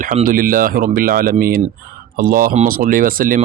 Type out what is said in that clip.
അൽഹംദുലില്ലാഹി റബ്ബിൽ ആലമീൻ. അല്ലാഹുമ്മ സ്വല്ലി വസല്ലിം.